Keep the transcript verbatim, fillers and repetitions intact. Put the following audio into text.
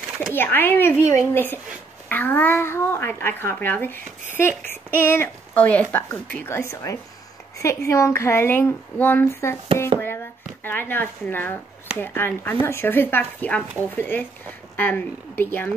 So, yeah, I am reviewing this Ellahour, I, I can't pronounce it. Six in, oh yeah, it's backwards for you guys, sorry. Six in one curling, one thing, whatever. And I don't know how to pronounce it, and I'm not sure if it's back for you. I'm awful at this. Um, but yeah, I'm